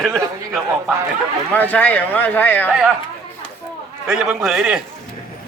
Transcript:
เกือบออกปากเลย ผมว่าใช่ผมว่าใช่อ่ะ ได้เหรอ เฮ้ยอย่าเพิ่งเผยดิ